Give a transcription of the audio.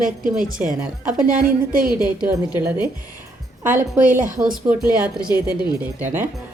Back to my channel. അപ്പോൾ ഞാൻ ഇന്നത്തെ വീഡിയോ ആയിട്ട് വന്നിട്ടുള്ളത് ആലപ്പുഴയിലെ ഹൗസ് ബോട്ടിൽ യാത്ര ചെയ്തതിന്റെ വീഡിയോ ആയിട്ടാണ്.